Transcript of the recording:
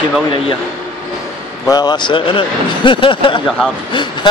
2 million a year. Well, that's it, isn't it? Times are hard.